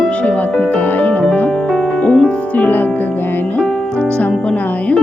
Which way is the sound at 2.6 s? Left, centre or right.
Left.